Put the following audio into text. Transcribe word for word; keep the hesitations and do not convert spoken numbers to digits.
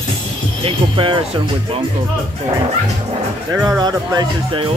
In comparison with Bangkok, for instance. There are other places they.